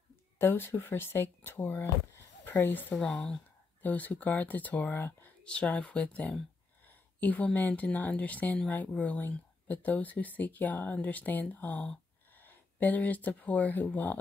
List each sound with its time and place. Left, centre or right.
0.4 s speech: left
3.0 s a woman's voice: centre